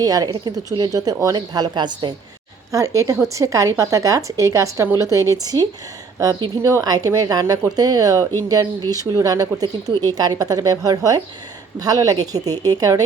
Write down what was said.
আর এটা কিন্তু চুলের যত্নে অনেক ভালো কাজ দেয়। আর এটা হচ্ছে কারি পাতা গাছ। এই গাছটা মূলত এনেছি বিভিন্ন আইটেমের রান্না করতে, ইন্ডিয়ান ডিশগুলো রান্না করতে কিন্তু এই কারি পাতাটা ব্যবহার হয়, ভালো লাগে খেতে। এই কারণে।